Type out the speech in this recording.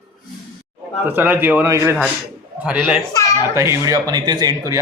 तर चला, जेवण वगैरे झालेलं आहे आणि आता ही व्हिडिओ आपण इथेच एंड करूया.